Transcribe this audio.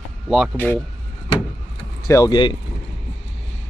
Lockable tailgate.